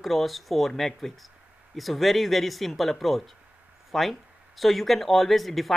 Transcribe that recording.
Cross 4 matrix. It's a very, very simple approach. Fine. So you can always define.